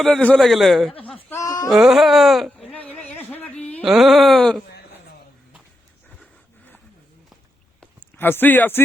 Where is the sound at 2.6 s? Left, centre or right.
Left.